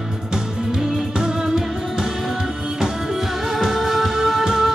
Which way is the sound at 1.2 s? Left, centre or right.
Centre.